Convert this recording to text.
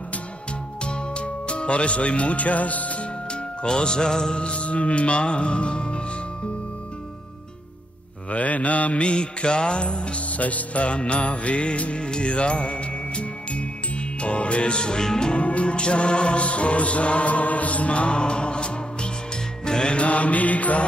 Por eso hay muchas cosas más. Ven a mi casa esta Navidad. Por eso hay muchas cosas más. Ven a mi casa.